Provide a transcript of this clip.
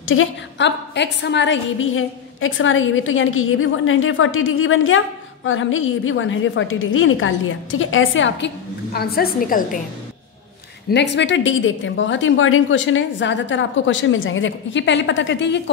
ठीक है, अब x हमारा ये भी है, x हमारा ये भी, तो यानी कि ये भी 140 डिग्री बन गया और हमने ये भी 140 डिग्री निकाल लिया। ठीक है, ऐसे आपके आंसर्स निकलते हैं। नेक्स्ट बेटा डी देखते हैं, बहुत ही इंपॉर्टेंट क्वेश्चन है, ज़्यादातर आपको क्वेश्चन मिल जाएंगे। देखो ये पहले पता करते हैं ये।